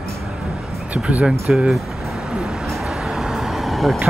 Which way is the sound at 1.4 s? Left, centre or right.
Centre.